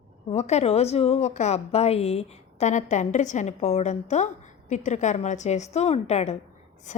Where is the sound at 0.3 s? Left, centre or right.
Left.